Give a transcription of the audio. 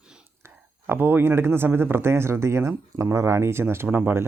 അപ്പോൾ ഇങ്ങനെ എടുക്കുന്ന സമയത്ത് പ്രത്യേകം ശ്രദ്ധിക്കണം, നമ്മളെ റാണി ഈച്ച നഷ്ടപ്പെടാൻ പാടില്ല.